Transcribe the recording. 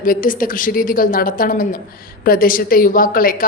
വ്യത്യസ്ത കൃഷിരീതികൾ നടത്തണമെന്നും പ്രദേശത്തെ യുവാക്കളെ.